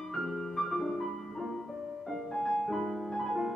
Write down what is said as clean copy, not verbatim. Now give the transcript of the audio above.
(no speech)